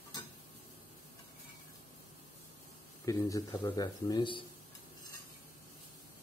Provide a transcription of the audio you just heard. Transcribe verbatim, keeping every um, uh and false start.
Birinci təbəqə ətimiz.